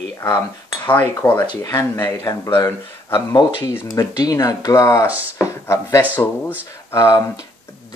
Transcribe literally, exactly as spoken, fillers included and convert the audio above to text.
Um, high quality, handmade, hand-blown uh, Maltese Mdina glass uh, vessels. Um,